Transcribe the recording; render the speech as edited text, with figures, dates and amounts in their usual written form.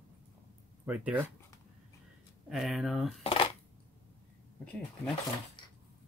Right there. And okay, the next one.